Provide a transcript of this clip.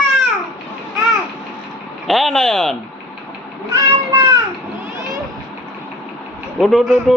এ নয়ন, উঠ, উঠ, উঠ।